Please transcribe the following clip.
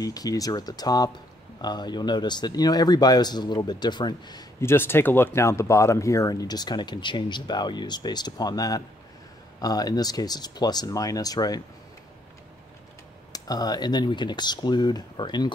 keys are at the top. You'll notice that, you know, every BIOS is a little bit different. You just take a look down at the bottom here and you just kind of can change the values based upon that. In this case, it's plus and minus, right? And then we can exclude or include.